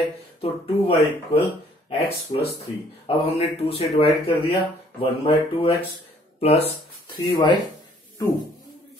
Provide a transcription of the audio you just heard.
तो 2y equal x plus 3। अब हमने 2 से डिवाइड कर दिया, 1/2x plus 3/2।